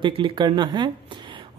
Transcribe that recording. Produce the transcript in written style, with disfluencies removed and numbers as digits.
पे क्लिक करना है।